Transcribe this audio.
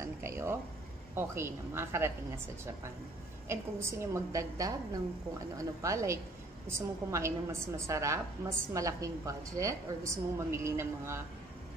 Kayo, okay na, makakarating na sa Japan. And kung gusto niyo magdagdag ng kung ano-ano pa, like gusto mong kumain ng mas masarap, mas malaking budget, or gusto mong mamili ng mga